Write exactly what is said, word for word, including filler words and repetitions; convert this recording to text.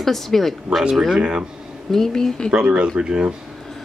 Supposed to be like jam, raspberry jam. Maybe? Probably raspberry jam.